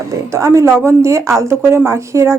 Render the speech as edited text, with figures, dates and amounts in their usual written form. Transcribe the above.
তো আমি লবণ দিয়ে আলতো করে মাখিয়ে রাখবো।